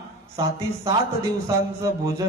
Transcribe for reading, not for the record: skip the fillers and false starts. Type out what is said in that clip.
साती 7 दिवसांचं भोजन.